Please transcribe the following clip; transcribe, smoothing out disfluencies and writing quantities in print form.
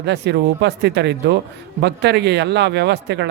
ಸದಸ್ಯರು ಉಪಸ್ಥಿತರಿದ್ದು ಭಕ್ತರಿಗೆ ಎಲ್ಲ ವ್ಯವಸ್ಥೆಗಳ.